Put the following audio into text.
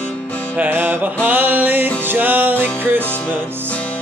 Have a holly jolly Christmas.